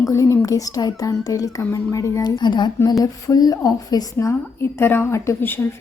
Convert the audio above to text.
ರಂಗೋಲಿ ನಿಮ್ಗೆ ಇಷ್ಟ ಆಯ್ತಾ ಅಂತೇಳಿ ಕಮೆಂಟ್ ಮಾಡಿ ಗೈಸ್. ಅದಾದಮೇಲೆ ಫುಲ್ ಆಫೀಸ್ನ ಈ ಥರ ಆರ್ಟಿಫಿಷಿಯಲ್.